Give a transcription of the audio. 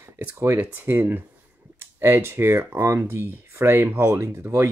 It's quite a thin edge here on the frame holding the device.